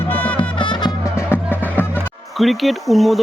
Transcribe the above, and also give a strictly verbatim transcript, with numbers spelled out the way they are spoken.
Cricket উন্মোদন।